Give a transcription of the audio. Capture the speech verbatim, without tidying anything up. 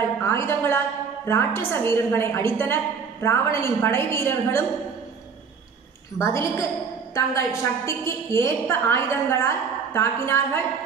ஆயுதங்களால் ராட்சச வீரர்களை அடித்தனர். ராவணனின் படை வீரர்களும் பதிலுக்கு தங்கள் சக்திக்கு ஏற்ப ஆயுதங்களால் தாக்கினார்கள்.